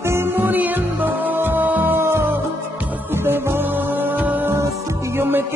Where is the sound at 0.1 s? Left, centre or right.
Right.